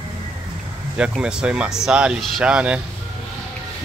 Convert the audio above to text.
Já começou a emassar, lixar, né?